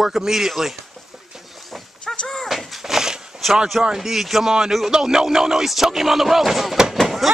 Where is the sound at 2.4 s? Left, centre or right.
Centre.